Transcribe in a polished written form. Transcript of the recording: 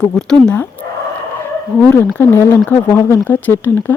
గుర్తుందా? ఊరనక నేలనక వాగనక చెట్టు అనక.